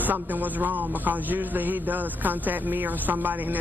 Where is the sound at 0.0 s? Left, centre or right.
Right.